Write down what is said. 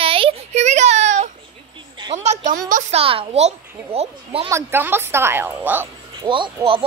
Here we go. Wumba Gumba style. Whoa, whoa, Wumba Gumba style. Whoa, whoa, whoa.